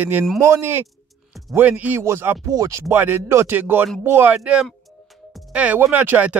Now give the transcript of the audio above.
In money when he was approached by the dirty gun boy them. Hey, what me I try to